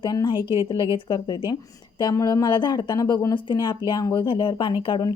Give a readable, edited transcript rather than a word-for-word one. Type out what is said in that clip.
आणि नाही केली तर लगेच करतोय ते. त्यामुळं मला झाडताना बघूनच तिने आपली आंघोळ झाल्यावर पाणी काढून.